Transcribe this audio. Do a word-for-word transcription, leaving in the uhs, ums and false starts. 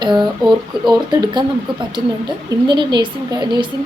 ഓർക്ക് ഓർത്തെടുക്കാൻ നമുക്ക് പറ്റുന്നുണ്ട്. ഇന്നലെ നേഴ്സിംഗ് നേഴ്സിംഗ്.